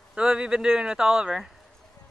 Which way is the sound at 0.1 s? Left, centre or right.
Centre.